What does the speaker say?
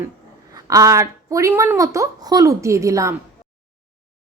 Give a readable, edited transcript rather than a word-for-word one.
আর পরিমাণ মতো হলুদ দিয়ে দিলাম।